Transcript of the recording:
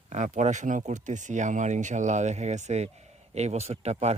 পড়াশোনাও করতেছি। আমার ইনশাল্লাহ দেখা গেছে এই বছরটা পার।